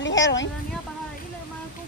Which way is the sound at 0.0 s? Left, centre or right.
Left.